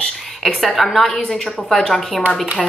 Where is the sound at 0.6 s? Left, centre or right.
Centre.